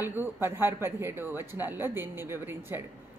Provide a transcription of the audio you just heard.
4:16-17 వచనాల్లో దీన్ని వివరించాడు.